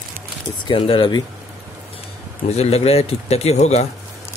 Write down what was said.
इसके अंदर अभी मुझे लग रहा है ठीक ठाक ही होगा।